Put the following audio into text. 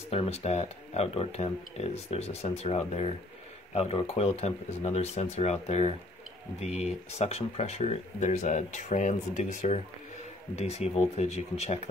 Thermostat, outdoor temp is, there's a sensor out there. Outdoor coil temp is another sensor out there. The suction pressure, there's a transducer. DC voltage, you can check.